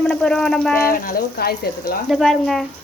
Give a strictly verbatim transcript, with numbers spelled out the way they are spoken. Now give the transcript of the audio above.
பண்ண போகிறோம் நம்ம? தேவையான அளவு காய் சேர்த்துக்கலாம். இந்த பாருங்க.